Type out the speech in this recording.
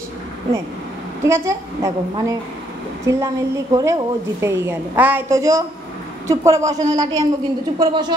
নে, ঠিক আছে। দেখো মানে চিল্লামিল্লি করে ও জিতেই গেল। এই তোজো চুপ করে বসো, না লাঠি আনবো কিন্তু, চুপ করে বসো।